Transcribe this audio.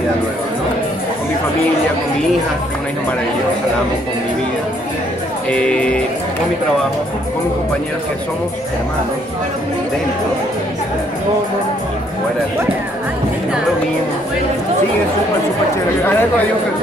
Nueva, ¿no? Con mi familia, con mi hija, tengo una hija maravillosa, la amo con mi vida, con mi trabajo, con mis compañeros que somos hermanos dentro y fuera de la nos reunimos. Sí, es súper, súper chévere. Agradezco a Dios que